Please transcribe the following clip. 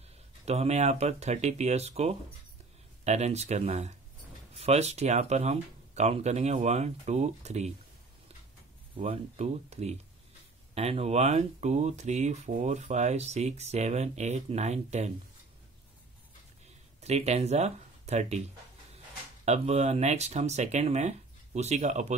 तो हमें यहाँ पर 30 पेयर्स को अरेंज करना है। फर्स्ट यहाँ पर हम काउंट करेंगे 1 2 3, 1 2 3 and 1 2 3 4 5 6 7 8 9 10, 3 10 30। अब नेक्स्ट हम सेकेंड में उसी का अपोजिट।